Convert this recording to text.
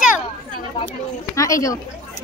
হ্যাঁ, এই যে।